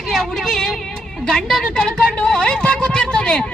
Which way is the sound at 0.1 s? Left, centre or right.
Centre.